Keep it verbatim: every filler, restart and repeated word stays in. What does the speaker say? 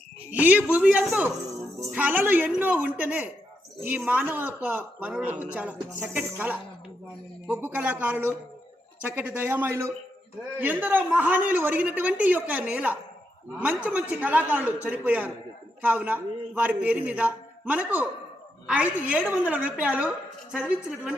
ఈ భూమి యందు కళలు ఎన్నో ఉంటేనే ఈ మానవ యొక్క వనరులకు చాలా చక్కటి కళ, బొగ్గు కళాకారులు, చక్కటి దయామయులు, ఎందరో మహనీయులు ఒరిగినటువంటి ఈ యొక్క నేల మంచి మంచి కళాకారులు చనిపోయారు. కావున వారి పేరు మీద మనకు ఐదు ఏడు వందల రూపాయలు చదివించినటువంటి.